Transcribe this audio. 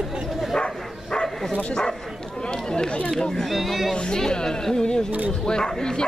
Bon, ça marchait ça? Non, moi, on est. Oui, on est. Ouais.